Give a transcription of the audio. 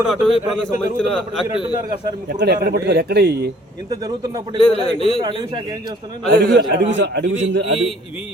అటవీ ప్రాంతం సంబంధించిన మీరు అంటున్నారు కదా సార్, ఎక్కడ పట్టుకోరు? ఎక్కడ ఇవి? ఇంత జరుగుతున్నప్పుడు లేదండి. అడవి శాఖ ఏం చేస్తున్నారు? అడుగు ఇవి.